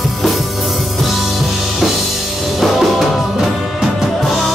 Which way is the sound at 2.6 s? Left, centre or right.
Centre.